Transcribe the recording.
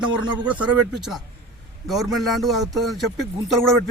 ఉన్నప్పుడు కూడా సర్వే పెట్టించిన, గవర్నమెంట్ ల్యాండ్ అవుతుందని చెప్పి గుంతలు కూడా.